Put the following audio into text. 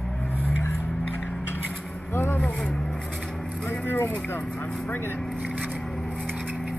No, wait. We're almost done. I'm bringing it.